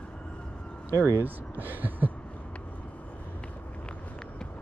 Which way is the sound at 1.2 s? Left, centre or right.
Right.